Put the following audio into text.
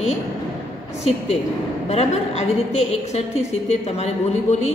70, બરાબર? આવી રીતે 61થી 70 તમારે બોલી બોલી.